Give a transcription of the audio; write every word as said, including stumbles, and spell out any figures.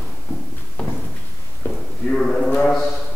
Do you remember us?